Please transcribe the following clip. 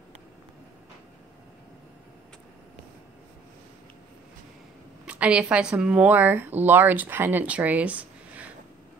I need to find some more large pendant trays.